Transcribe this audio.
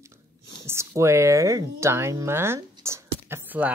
Square, diamond, a flower.